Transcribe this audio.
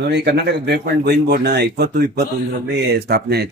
ನೋಡಿ, Karnataka grape and wine board ನ 2021ರಲ್ಲಿ ಸ್ಥಾಪನೆ ಆಯ್ತು.